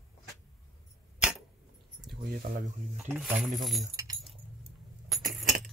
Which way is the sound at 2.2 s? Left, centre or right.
Right.